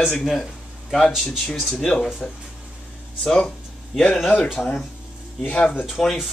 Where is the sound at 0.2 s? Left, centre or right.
Centre.